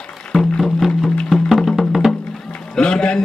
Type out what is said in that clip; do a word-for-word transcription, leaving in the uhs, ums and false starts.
L'organisation.